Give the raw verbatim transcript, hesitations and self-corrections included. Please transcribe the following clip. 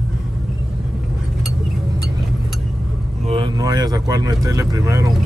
No, no hayas a cuál meterle primero.